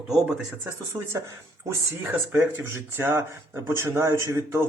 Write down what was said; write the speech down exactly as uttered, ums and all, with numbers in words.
Подобатися. Це стосується усіх аспектів життя, починаючи від того,